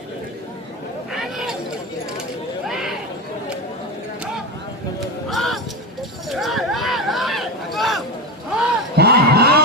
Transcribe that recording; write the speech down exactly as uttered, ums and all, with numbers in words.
ఆహా!